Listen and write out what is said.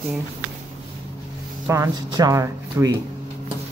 3 5 4 3।